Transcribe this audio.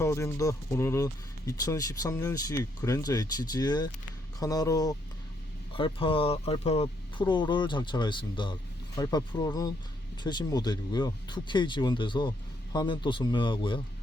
카오디입니다. 오늘은 2013년식 그랜저 HG의 카나로 알파 프로를 장착하였습니다. 알파 프로는 최신 모델이고요. 2K 지원돼서 화면도 선명하고요.